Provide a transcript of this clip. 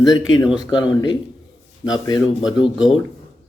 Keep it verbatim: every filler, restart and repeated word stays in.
అందరికీ నమస్కారం అండి. నా పేరు మధు గౌడ్.